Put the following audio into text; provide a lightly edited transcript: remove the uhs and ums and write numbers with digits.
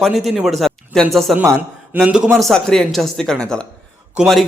Japan येथे निवड झाली. त्यांचा सन्मान नंदकुमार साखरे यांच्या हस्ते करण्यात आला. कुमारी.